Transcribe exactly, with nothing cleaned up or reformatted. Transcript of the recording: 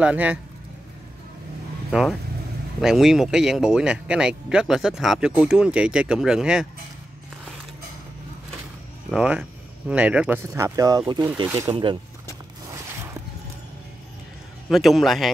Lên ha. Đó. Này nguyên một cái dạng bụi nè, cái này rất là thích hợp cho cô chú anh chị chơi cụm rừng ha. Đó, cái này rất là thích hợp cho cô chú anh chị chơi cụm rừng. Nói chung là hàng.